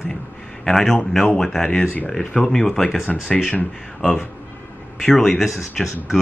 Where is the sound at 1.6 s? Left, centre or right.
Centre.